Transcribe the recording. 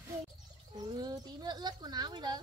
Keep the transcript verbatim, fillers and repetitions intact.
Ừ, tí nữa ướt quần áo bây giờ.